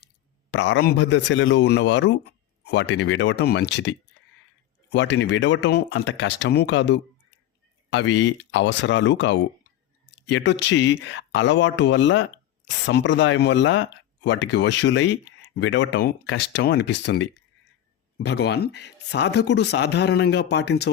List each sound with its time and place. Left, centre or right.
0.5 s speech: left